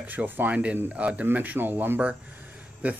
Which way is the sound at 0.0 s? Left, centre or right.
Right.